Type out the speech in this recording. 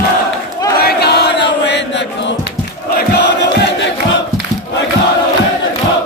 We're gonna win the cup. We're gonna win the cup. We're gonna win the cup.